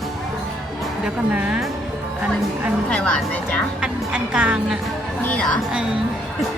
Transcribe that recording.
เดี๋ยวกันนะ อัน ไข่หวานไหมจ๊ะ อันกลางอะ นี่เหรอ เออ